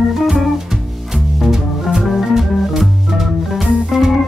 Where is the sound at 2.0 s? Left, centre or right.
Centre.